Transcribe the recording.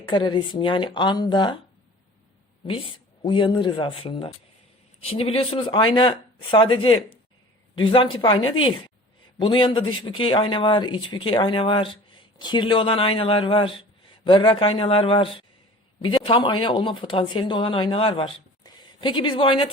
Kare resim, yani anda biz uyanırız aslında. Şimdi biliyorsunuz ayna sadece düzlem tipi ayna değil. Bunun yanında dış bükey ayna var, iç bükey ayna var, kirli olan aynalar var, berrak aynalar var. Bir de tam ayna olma potansiyelinde olan aynalar var. Peki biz bu ayna